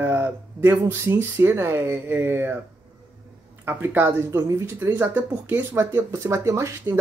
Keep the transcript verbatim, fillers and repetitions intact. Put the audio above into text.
Devam sim ser, né, é, aplicadas em dois mil e vinte e três, até porque isso vai ter, você vai ter mais tempo.